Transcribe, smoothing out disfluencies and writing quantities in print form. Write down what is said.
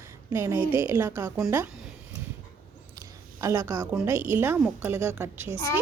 నేనైతే ఇలా కాకుండా అలా కాకుండా ఇలా ముక్కలుగా కట్ చేసి.